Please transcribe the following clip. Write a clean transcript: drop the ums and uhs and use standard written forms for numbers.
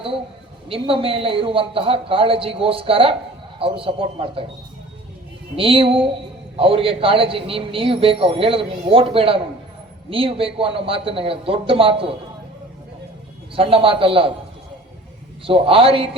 ಅದು ನಿಮ್ಮ ಮೇಲೆ ಇರುವಂತಹ ಕಾಳಜಿಗೋಸ್ಕರ ಅವರು ಸಪೋರ್ಟ್ ಮಾಡ್ತಾ ಇದ್ದಾರೆ. ನೀವು ಅವರಿಗೆ ಕಾಳಜಿ, ನೀವು ಬೇಕು. ಅವ್ರು ಹೇಳಿದ್ರು, ನಿಮ್ಗೆ ಓಟ್ ಬೇಡ, ನಮ್ಗೆ ನೀವು ಬೇಕು ಅನ್ನೋ ಮಾತನ್ನ ಹೇಳ. ದೊಡ್ಡ ಮಾತು ಅದು, ಸಣ್ಣ ಮಾತಲ್ಲ ಅದು. ಸೊ ಆ ರೀತಿ.